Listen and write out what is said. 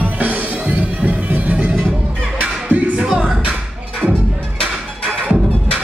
Big Spark.